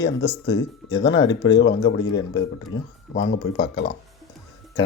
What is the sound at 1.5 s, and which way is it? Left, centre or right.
Speech, left.